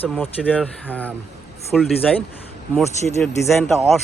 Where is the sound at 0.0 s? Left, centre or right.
Centre.